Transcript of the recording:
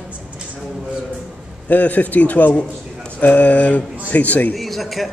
1512 PC. These are kept.